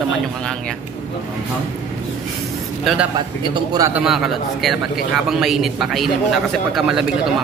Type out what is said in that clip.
Naman yung anghang niya. Pero dapat, itong purata mga kalods, kaya dapat habang mainit pa, kainin mo na. Kasi pagka malamig na ito mga